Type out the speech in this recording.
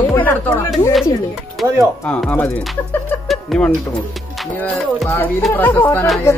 ആ മതി, ഇനി മണ്ണിട്ട് മൂടും. ഭാവിയിൽ പ്രശസ്തനായ.